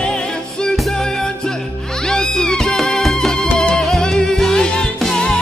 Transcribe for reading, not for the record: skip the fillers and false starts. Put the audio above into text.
Yesu itayanze, Yesu itayanze.